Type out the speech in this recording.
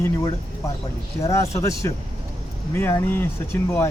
ही निवड पार पडली. 13 सदस्य मी आणि सचिन भाऊ.